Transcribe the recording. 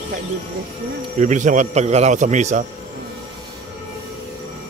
Ibibilis na pagkatapos sa misa.